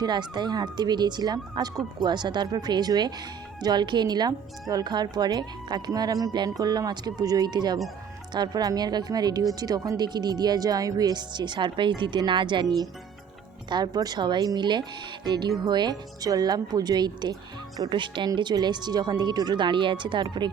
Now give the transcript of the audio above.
রাস্তায় হাঁটতে বেরিয়েছিলাম, আজ খুব কুয়াশা। তারপর ফ্রেশ হয়ে জল খেয়ে নিলাম। জল খাওয়ার পরে কাকিমা আর আমি প্ল্যান করলাম আজকে পুজো দিতে যাব। তারপর আমি আর কাকিমা রেডি হচ্ছি, তখন দেখি দিদি আর জামাইবাবু এসছে সারপ্রাইজ দিতে না জানিয়ে। তারপর সবাই মিলে রেডি হয়ে চললাম পুজো দিতে। টোটো স্ট্যান্ডে চলে এসেছি, যখন দেখি টোটো দাঁড়িয়ে আছে। তারপরে।